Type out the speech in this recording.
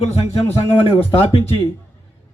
సంక్షేమ సంఘం అని స్థాపించి.